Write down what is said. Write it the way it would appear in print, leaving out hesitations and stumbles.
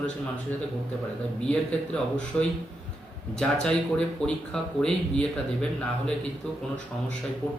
রাশির মানুষের সাথে ঘটতে পারে। তাই বিয়ের ক্ষেত্রে অবশ্যই যাচাই করে পরীক্ষা করেই বিয়েটা দেবেন, না হলে কিন্তু কোনো সমস্যায় পড়তে।